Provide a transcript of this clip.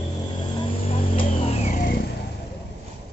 (no speech)